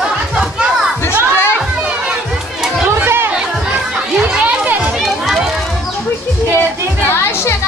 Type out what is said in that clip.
Düşecek. Dur be. Ayşe.